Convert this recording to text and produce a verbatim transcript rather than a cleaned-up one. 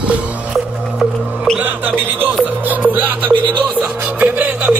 Mulata habilidosa, mulata habilidosa, vem preta.